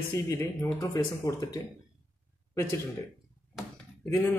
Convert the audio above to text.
MCBയിൽ neutral ഫേസും കൊടുത്തിട്ട് വെച്ചിട്ടുണ്ട്. ഇതിന്.